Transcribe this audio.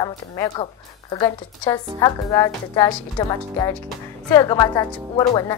Mata makeup, ka ganta cas, haka za ta tashi ita ma ta gyara jiki, sai ga mata ci uwar wannan.